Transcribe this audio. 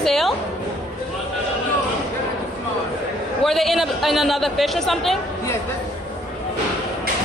Sale? Were they in another fish or something? Yes.